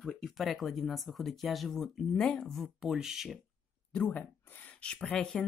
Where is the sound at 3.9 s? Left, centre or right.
Left.